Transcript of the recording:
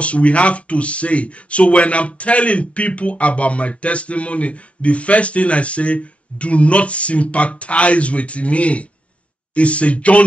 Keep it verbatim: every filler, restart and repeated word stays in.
We have to say. So when I'm telling people about my testimony, the first thing I say, do not sympathize with me. It's a journey.